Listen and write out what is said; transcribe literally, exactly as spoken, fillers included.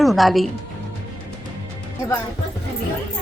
मिळून आली.